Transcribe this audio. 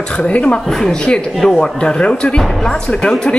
Wordt helemaal gefinancierd door de Rotary, de plaatselijke Rotary.